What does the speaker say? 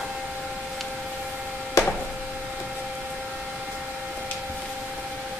(no speech)